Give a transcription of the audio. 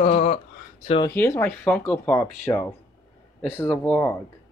So here's my Funko Pop shelf. This is a vlog.